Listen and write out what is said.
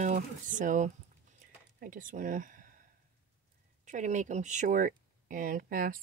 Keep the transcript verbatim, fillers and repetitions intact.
So I just want to try to make them short and fast.